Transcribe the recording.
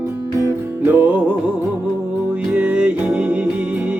너의.